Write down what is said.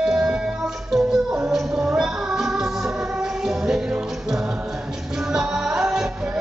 Don't cry. They don't cry. My